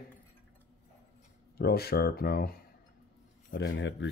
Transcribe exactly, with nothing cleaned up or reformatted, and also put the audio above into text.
They're all sharp now. I didn't hit